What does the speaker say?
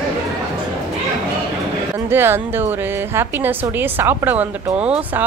வந்து அந்த ஒரு ஹாப்பினஸோடயே சாப்பிட வந்துட்டோம்.